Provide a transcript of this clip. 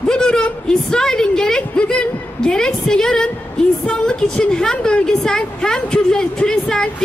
Bu durum İsrail'in gerek bugün gerekse yarın insanlık için hem bölgesel hem küresel.